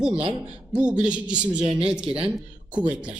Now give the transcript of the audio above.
Bunlar bu bileşik cisim üzerine etki eden kuvvetler.